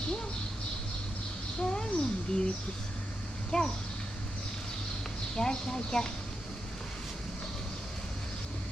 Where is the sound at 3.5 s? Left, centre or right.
Centre.